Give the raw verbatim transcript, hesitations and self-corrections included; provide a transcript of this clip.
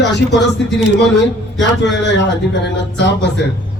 अशी परिस्थिती निर्माण होईल, त्याच वेळेला या अधिकाऱ्यांना चाप बसेल.